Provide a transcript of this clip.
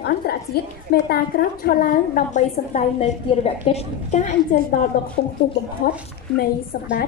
អន្តរជាតិមេត្តាក្រោកឈរឡើងដើម្បីសម្ដែងនូវគារវកិច្ចការអញ្ជើញដល់ដ៏ខ្ពង់ខ្ពស់បំផុតនៃសម្ដេច។